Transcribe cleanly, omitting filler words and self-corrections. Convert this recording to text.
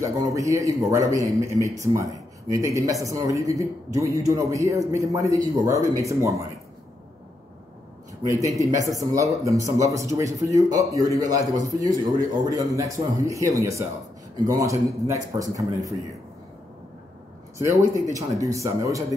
got going over here, you can go right over here and make some money. When they think they messed up something over here, you can do what you doing over here, making money, then you go right over here and make some more money. When they think they messed up some lover situation for you, oh, you already realized it wasn't for you, so you're already on the next one, healing yourself and going on to the next person coming in for you. So they always think they're trying to do something. They always try to